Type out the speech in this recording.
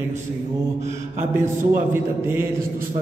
Senhor. Abençoa a vida deles, dos